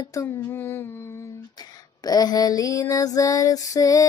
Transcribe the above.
तुम पहली नजर से।